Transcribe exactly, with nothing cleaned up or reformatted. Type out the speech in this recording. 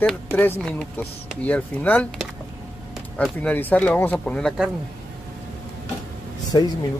Tres minutos. Y al final, al finalizar le vamos a poner la carne. Seis minutos.